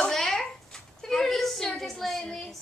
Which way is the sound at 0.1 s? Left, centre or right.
Centre.